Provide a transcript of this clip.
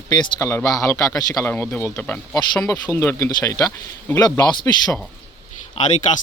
Paste colour বা হালকা আকাশি কালার মধ্যে বলতে পারেন। অসম্ভব সুন্দর কিন্তু শাড়িটা, এগুলো ব্লাউজ পিস সহ। আর এই কাজ।